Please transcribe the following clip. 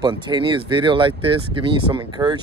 Spontaneous video like this, giving you some encouragement.